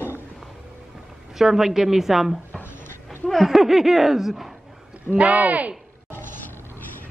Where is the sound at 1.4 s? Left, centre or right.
Centre.